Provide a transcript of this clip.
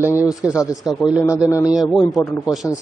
लेंगे, उसके साथ इसका कोई लेना देना नहीं है, वो इंपॉर्टेंट क्वेश्चन।